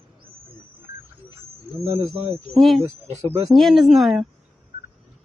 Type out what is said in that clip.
Ви мене не знаєте? Ні. Особисто? Ні, не знаю.